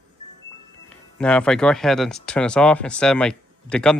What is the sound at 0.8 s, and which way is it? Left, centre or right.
Speech, centre.